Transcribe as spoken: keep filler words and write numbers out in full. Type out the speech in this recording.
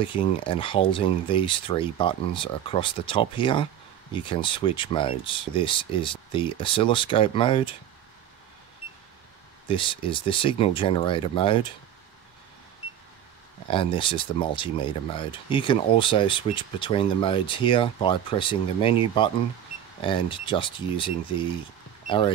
Clicking and holding these three buttons across the top here, you can switch modes. This is the oscilloscope mode, this is the signal generator mode, and this is the multimeter mode. You can also switch between the modes here by pressing the menu button and just using the arrow.